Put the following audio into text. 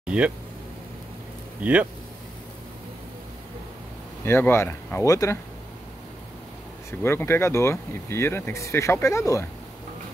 Yep. Yep. E agora? A outra. Segura com o pegador e vira. Tem que se fechar o pegador.